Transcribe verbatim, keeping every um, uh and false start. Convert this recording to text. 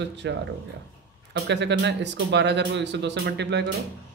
चार हो गया। अब कैसे करना है, इसको बारह हज़ार को एक सौ दो से मल्टीप्लाई करो।